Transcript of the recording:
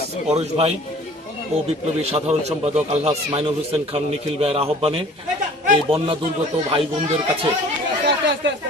পরশ ভাই ও বিপ্লবী সাধারণ সম্পাদক আলহাজ মাইনুল হোসেন খান নিখিল ভাইয়ের আহ্বানে এই বন্যা দুর্গত ভাই বোনদের কাছে।